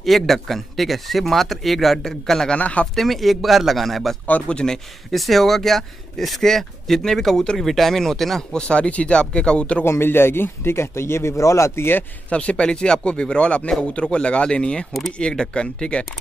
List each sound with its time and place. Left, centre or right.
0.0 s speech: centre
2.5 s speech: left
3.0 s speech: centre
4.5 s speech: centre
5.1 s speech: centre
8.5 s speech: left
9.8 s speech: left
12.3 s speech: left
14.9 s speech: centre
15.1 s speech: centre